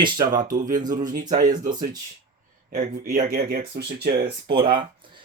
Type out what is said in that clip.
Watów, więc różnica jest dosyć, jak słyszycie, spora.